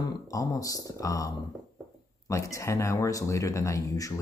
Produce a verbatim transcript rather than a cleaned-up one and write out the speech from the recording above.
Almost um, like ten hours later than I usually.